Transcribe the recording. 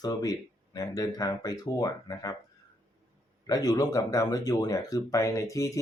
Service นะเดินทางไปทั่วนะครับ แล้วอยู่ร่วมกับดาวมฤตยูเนี่ยคือไปในที่ที่